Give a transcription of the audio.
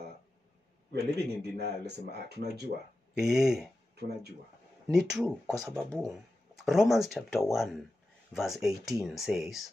We are living in denial. Nasema, "Ah, tunajua." Tunajua. Ni true kwa sababu Romans chapter 1 verse 18 says.